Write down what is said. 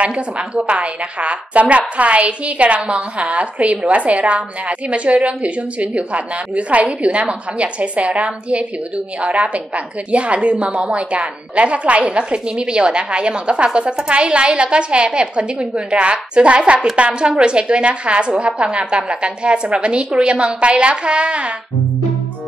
านเครื่องสำอางทั่วไปนะคะสำหรับใครที่กำลังมองหาครีมหรือว่าเซรั่มนะคะที่มาช่วยเรื่องผิวชุ่มชื้นผิวขาดน้ำหรือใครที่ผิวหน้าหมองคล้ำอยากใช้เซรั่มที่ให้ผิวดูมีออร่าเปล่งปลั่งขึ้นอย่าลืมมาเม้าท์มอยกันและถ้าใครเห็นว่าคลิปนี้มีประโยชน์นะคะอย่าหมองก็ฝากกด subscribe ไลค์แล้วก็แชร์ไปกับคนที่คุณรักสุดท้ายฝากติดตามช่องครูเช็คด้วยนะคะสุขภาพความงามตามหลักการแพทย์สำหรับวันนี้ครูยาหมองไปแล้วค่ะ